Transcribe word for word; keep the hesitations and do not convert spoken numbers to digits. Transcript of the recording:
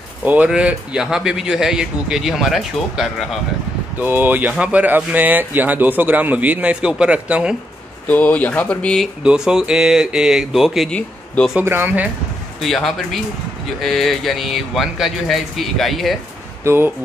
और यहाँ पे भी जो है ये टू के जी हमारा शो कर रहा है। तो यहाँ पर अब मैं यहाँ दो सौ ग्राम मज़ीद मैं इसके ऊपर रखता हूँ, तो यहाँ पर भी दो सौ दो के जी दो सौ ग्राम है। तो यहाँ पर भी यानी वन का जो है इसकी इकाई है। तो।